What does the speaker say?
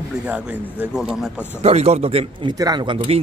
Quindi De Gaulle non è passato. Però ricordo che Mitterrand quando vinse